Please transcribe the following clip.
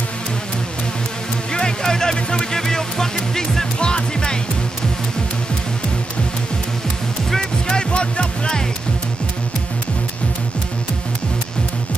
You ain't going home until we give you a fucking decent party, mate. Dreamscape on the play.